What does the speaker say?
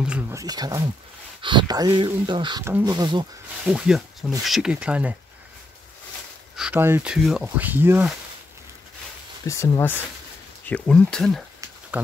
Ein bisschen, was ich, keine Ahnung, Stallunterstand oder so. Oh, hier so eine schicke kleine Stalltür. Auch hier ein bisschen was. Hier unten.